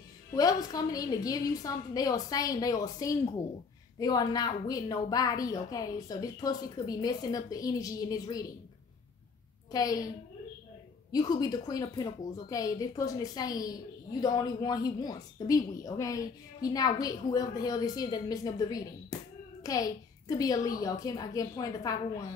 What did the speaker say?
Whoever's coming in to give you something, they are saying they are single. They are not with nobody, okay? So this person could be messing up the energy in this reading, okay? You could be the Queen of Pentacles, okay? This person is saying you the only one he wants to be with, okay? He not with whoever the hell this is that's messing up the reading, okay? Could be a Leo, okay? Again, pointing the 501.